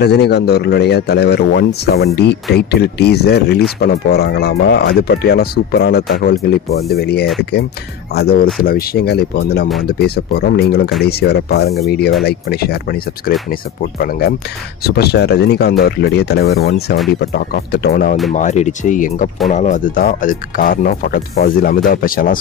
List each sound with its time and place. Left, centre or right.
0.0 s speech: left
18.3 s speech: left